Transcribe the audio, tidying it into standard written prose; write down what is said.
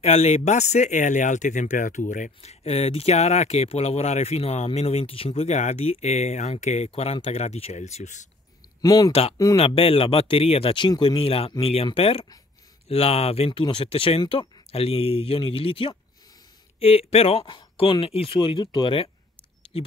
Alle basse e alle alte temperature. Dichiara che può lavorare fino a meno 25 gradi e anche 40 gradi Celsius. Monta una bella batteria da 5000 mAh, la 21700 agli ioni di litio, e però con il suo riduttore gli